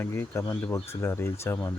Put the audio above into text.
Comment ബോക്സിൽ അറിയിച്ചാൽ മതി.